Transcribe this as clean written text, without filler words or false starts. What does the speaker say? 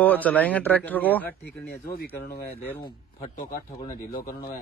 तो चलाएंगे ट्रैक्टर को। काठी करनी है, जो भी करना है, लेरू फट्टो काठो करना, ढीलो करना है।